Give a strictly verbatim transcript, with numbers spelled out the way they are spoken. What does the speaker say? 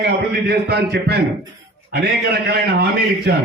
అభివృద్ధి చేస్తా అని చెప్పాను. అనేక రకాలైన హామీలు ఇచ్చాను.